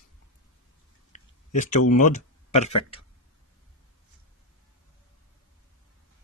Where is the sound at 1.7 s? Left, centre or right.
Left.